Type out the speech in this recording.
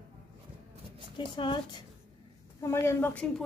इसके साथ हमारी अनबॉक्सिंग।